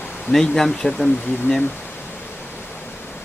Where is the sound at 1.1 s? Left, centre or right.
Left.